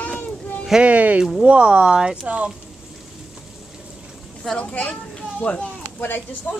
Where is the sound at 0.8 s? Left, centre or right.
Right.